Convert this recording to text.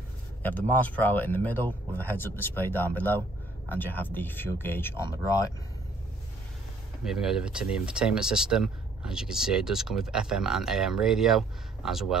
You have the miles per hour in the middle with a heads-up display down below, and you have the fuel gauge on the right. Moving over to the infotainment system, as you can see, it does come with FM and AM radio, as well.